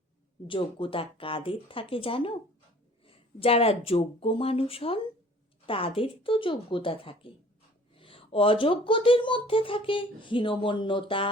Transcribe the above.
যোগ্যতা কাদের থাকে জানো? যারা যোগ্য মানুষ হন তাদের তো যোগ্যতা থাকে। অযোগ্যদের মধ্যে থাকে হীনমন্যতা।